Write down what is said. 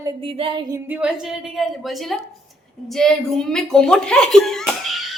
দিদা হিন্দি বলছিল, ঠিক আছে, বলছিল যে রুম মে কোমোট হ্যাঁ।